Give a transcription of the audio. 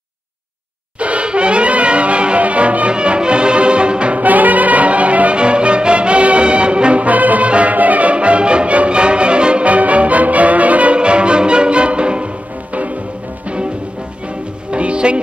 Dicen.